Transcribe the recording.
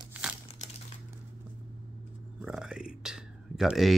Right. We got a